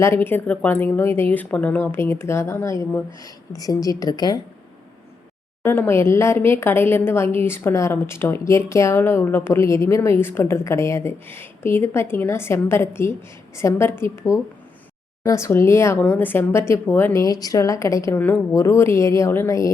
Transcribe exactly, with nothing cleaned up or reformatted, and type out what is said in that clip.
எல்லார் வீட்டில் இருக்கிற குழந்தைங்களும் இதை யூஸ் பண்ணணும் அப்படிங்கிறதுக்காக தான் நான் இது இது செஞ்சிட்ருக்கேன். நம்ம எல்லாருமே கடையிலேருந்து வாங்கி யூஸ் பண்ண ஆரம்பிச்சிட்டோம். இயற்கையாக உள்ள பொருள் எதுவுமே நம்ம யூஸ் பண்ணுறது கிடையாது. இப்போ இது பார்த்திங்கன்னா செம்பருத்தி. செம்பருத்தி பூ நான் சொல்லியே ஆகணும். இந்த செம்பருத்தி பூவை நேச்சுரலாக கிடைக்கணும்னு ஒரு ஒரு ஏரியாவிலும் நான்.